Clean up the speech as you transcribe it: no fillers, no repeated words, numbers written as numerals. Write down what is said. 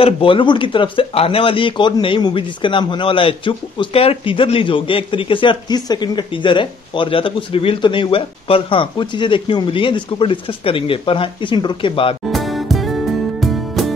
यार बॉलीवुड की तरफ से आने वाली एक और नई मूवी जिसका नाम होने वाला है चुप, उसका यार टीजर रिलीज हो गया। एक तरीके से यार 30 सेकंड का टीजर है और ज्यादा कुछ रिवील तो नहीं हुआ है, पर हाँ कुछ चीजें देखने को मिली हैं जिसके ऊपर डिस्कस करेंगे, पर हाँ इस इंट्रो के बाद।